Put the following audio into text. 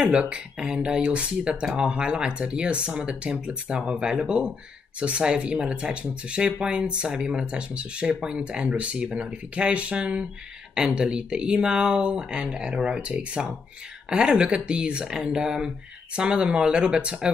Look, and you'll see that they are highlighted. Here's some of the templates that are available. So save email attachments to SharePoint, save email attachments to SharePoint, and receive a notification, and delete the email, and add a row to Excel. I had a look at these, and some of them are a little bit